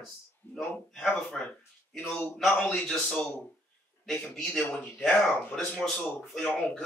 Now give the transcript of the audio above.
You know, have a friend. You know, not only just so they can be there when you're down, but it's more so for your own good.